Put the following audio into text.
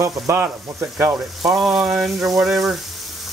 Off the bottom, what's that called? That sponge or whatever.